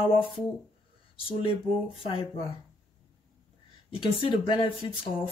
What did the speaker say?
Powerful soluble fiber. You can see the benefits of.